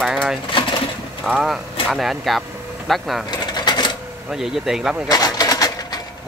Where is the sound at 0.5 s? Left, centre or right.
Left.